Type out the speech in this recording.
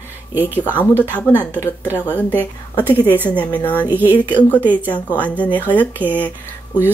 얘기고 아무도 답은 안 들었더라고요. 근데 어떻게 돼 있었냐면은 이게 이렇게 응고되어 있지 않고 완전히 허옇게 우유.